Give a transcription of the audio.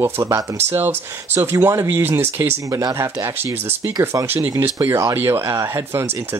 Will flip out themselves. So if you want to be using this casing but not have to actually use the speaker function, you can just put your audio headphones into